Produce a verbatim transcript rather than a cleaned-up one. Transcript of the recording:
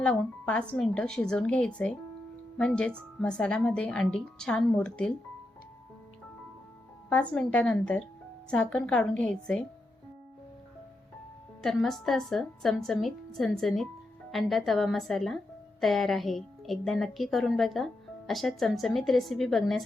लावून पाच मिनटं शिजवून घ्यायचं आहे, म्हणजेच मसाल्यामध्ये अंडी छान मुरतील. पाच मिनिटानंतर झाकण काढून घ्यायचं आहे. तर मस्त असं चमचमीत झणझणीत अंडा तवा मसाला तयार आहे. एकदा नक्की करून बघा. अशा चमचमीत रेसिपी बघण्यासाठी.